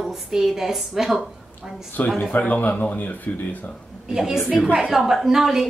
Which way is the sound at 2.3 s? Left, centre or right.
Left.